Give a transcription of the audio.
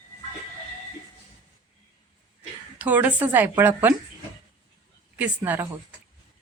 थोडंसं जायफळ आपण किसणार आहोत.